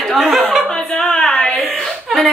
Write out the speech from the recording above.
I know. My name